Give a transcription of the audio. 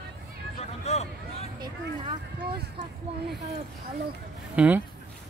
একটু না ক্লোজ থাকলে অনেক আরো ভালো। হুম।